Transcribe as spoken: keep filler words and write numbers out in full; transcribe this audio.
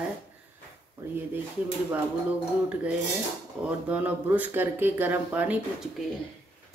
और ये देखिए मेरे बाबू लोग भी उठ गए हैं और दोनों ब्रश करके गर्म पानी पी चुके हैं।